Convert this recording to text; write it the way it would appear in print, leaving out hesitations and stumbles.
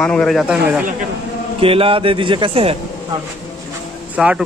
वगैरह जाता है मेरा। केला दे दीजिए, कैसे है? 60।